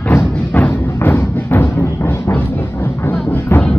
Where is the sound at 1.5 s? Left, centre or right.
Left.